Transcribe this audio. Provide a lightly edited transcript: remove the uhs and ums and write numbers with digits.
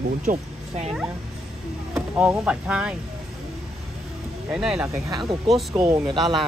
40 cent nhá. Ồ, không phải Thai. Cái này là cái hãng của Costco người ta làm.